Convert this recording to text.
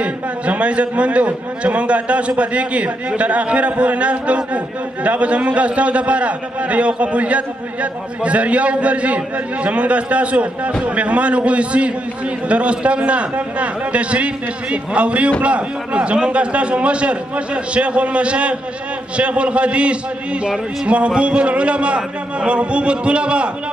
زما عزتمندو، چې مونږ تاسو په دې کې تر اخره پورې ناسته وکړو، دا به زمونږ ستاسو دپاره د یو قبولیت ذریعه وګرځي. زمونږ ستاسو مهمان خصوصي د رستم نه تشریف اوري وکړه، زمونږ ستاسو مشر شیخ المشایخ، شیخ الحدیث، محبوب العلماء، محبوب الطلباء.